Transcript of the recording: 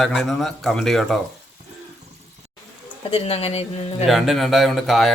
ഉണ്ടാക്കണേന്ന് comment കേട്ടോ. അതിരുന്ന് അങ്ങനെ ഇരുന്ന്. ഇത് രണ്ടും രണ്ടായതുകൊണ്ട് കായ.